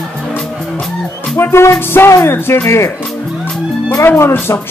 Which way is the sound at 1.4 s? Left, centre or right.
Left.